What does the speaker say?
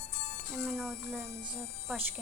Hemen ordularımızı başka.